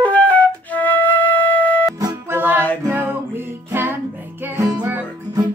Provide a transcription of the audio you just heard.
Well, I know we can make it work.